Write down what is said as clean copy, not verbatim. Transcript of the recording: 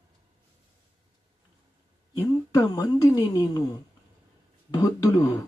ఎంతమందిని నేను బౌద్ధులు.